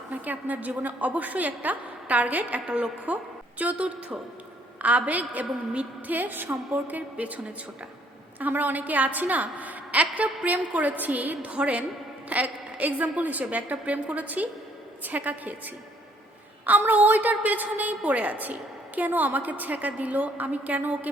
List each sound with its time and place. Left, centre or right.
0.1 s a woman's voice: right
2.6 s a woman's voice: right
3.6 s a woman's voice: right